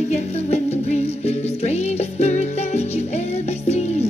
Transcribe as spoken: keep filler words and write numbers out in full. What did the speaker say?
Yellow and green, strangest bird that you've ever seen.